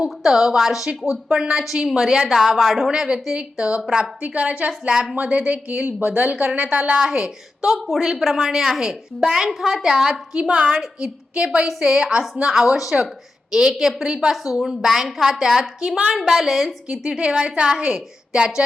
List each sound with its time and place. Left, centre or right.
0.2 s a woman's voice: centre
2.9 s a woman's voice: centre
7.0 s a woman's voice: centre
7.8 s a woman's voice: centre
16.9 s a woman's voice: centre